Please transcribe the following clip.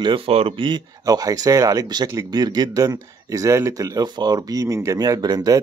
ال FRP، أو هيسهل عليك بشكل كبير جدا إزالة ال FRP من جميع البراندات.